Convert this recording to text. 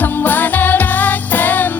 คำว่าน่ารักเต็ม